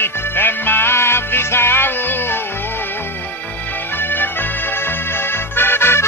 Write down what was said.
E m'avvisau.